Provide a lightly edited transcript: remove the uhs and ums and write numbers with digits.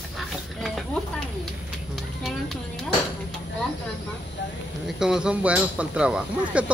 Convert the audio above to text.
Les gustan y tienen su dinero, pues compran, ¿va? Y como son buenos para el trabajo, más que todo.